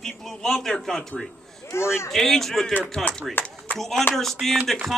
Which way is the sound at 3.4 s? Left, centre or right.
Left.